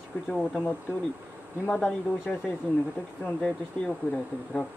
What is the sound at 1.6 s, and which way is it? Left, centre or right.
Speech, centre.